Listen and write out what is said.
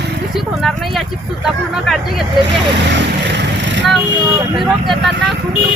दूषित होणार नाही याची सुद्धा पूर्ण काळजी घेतलेली आहे. त्यांना निरोप देताना खूप.